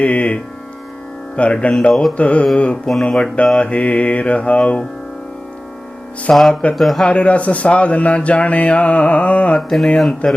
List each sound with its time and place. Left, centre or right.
0.0 s speech: left
1.4 s speech: left
2.1 s speech: left
6.3 s speech: centre
7.0 s speech: left
9.6 s speech: centre
10.2 s speech: left